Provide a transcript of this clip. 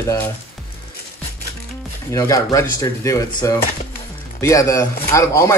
You know, got registered to do it. So, but yeah, out of all my